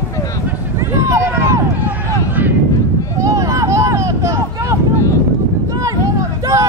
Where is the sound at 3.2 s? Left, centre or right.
Right.